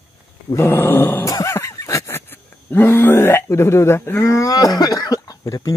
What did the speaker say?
Udah. Udah.